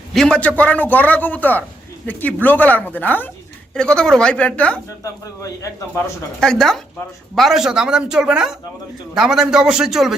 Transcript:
ডিম বাচ্চা করানো গররা কবুতর, এটা কি ব্লু কালার মধ্যে না? এটা কত বড় ভাই প্যাডটা? এটার দাম পড়বে ভাই একদম 1200 টাকা। একদম 1200। 1200। দামাদামি চলবে না? দামাদামি চলবে। দামাদামি তো অবশ্যই চলবে।